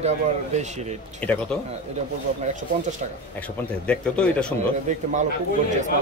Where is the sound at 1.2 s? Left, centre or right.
Centre.